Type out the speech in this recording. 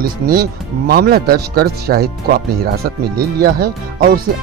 Police ने मामला दर्ज कर शाहिद को अपनी हिरासत में ले लिया है और उसे।